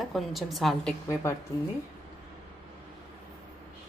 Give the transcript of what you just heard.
కొంచెం సాల్ట్ ఎక్కువే పడుతుంది.